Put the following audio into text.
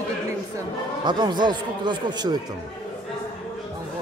Длился. А там зал сколько, на сколько человек там?